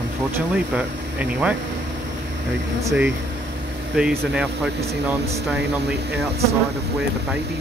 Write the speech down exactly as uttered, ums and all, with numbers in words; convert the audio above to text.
Unfortunately, but anyway, you can see these are now focusing on staying on the outside of where the baby